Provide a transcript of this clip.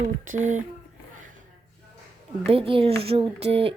Żółty. Byk jest żółty.